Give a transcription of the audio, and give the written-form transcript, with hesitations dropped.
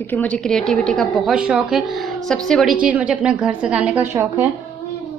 क्योंकि मुझे क्रिएटिविटी का बहुत शौक़ है। सबसे बड़ी चीज़ मुझे अपना घर सजाने का शौक़ है।